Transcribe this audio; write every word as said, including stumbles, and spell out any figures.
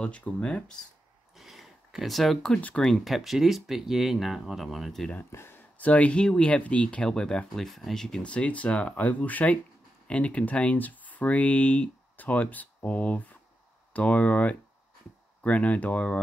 Geological maps. Okay, so I could screen capture this, but yeah, no, nah, I don't want to do that. So here we have the Cowboy Batholith. As you can see, it's uh, oval shape, and it contains three types of diorite, granodiorite,